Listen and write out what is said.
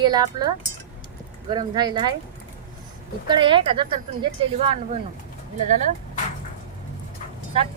तेल आपलं गरम झालेलं आहे. इकडे आहे का जत्रातून घेतलेली वाहन बनवून हिला झालं. 7.